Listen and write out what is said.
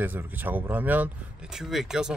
그래서 이렇게 작업을 하면 튜브에 껴서.